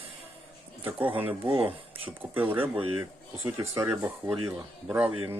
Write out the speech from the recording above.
Такого не було, щоб купив рибу і, по суті, вся риба хворіла. Брав і